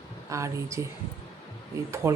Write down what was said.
আর এই যে এই ফল।